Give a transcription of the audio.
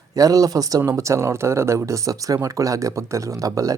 ಯಾರೆಲ್ಲ first time ನಮ್ಮ channel ನೋಡ್ತಾ ಇದ್ದಾರೆ, ದಯವಿಟ್ಟು ಸಬ್ಸ್ಕ್ರೈಬ್ ಮಾಡ್ಕೊಳ್ಳಿ. ಹಾಗೆ ಪಕ್ಕದಲ್ಲಿರುವಂಥ ಬೆಲ್.